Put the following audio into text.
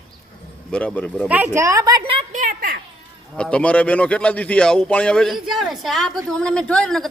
બરાબર છે. કઈ જવાબ જ નથી દેતા. આ તમારે બેનો કેટલા દીથી આવું પાણી આવે છે? ઈ જ આવે છે. આ બધું હમણાં મેં ઢોર્યું ને.